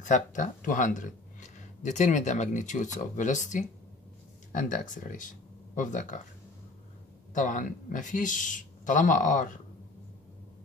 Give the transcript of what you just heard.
ثابتة 200. Determine the magnitudes of velocity and the acceleration of the car. طبعا مفيش، طالما R.